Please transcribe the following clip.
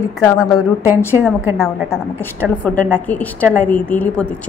ഇരിക്കുക എന്നുള്ളൊരു ടെൻഷൻ നമുക്ക് ഉണ്ടാവില്ല കേട്ടോ. നമുക്ക് ഇഷ്ടമുള്ള ഫുഡ് ഉണ്ടാക്കി ഇഷ്ടമുള്ള രീതിയിൽ പൊതിച്ച്.